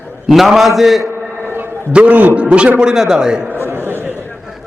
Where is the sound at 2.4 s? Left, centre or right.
Centre.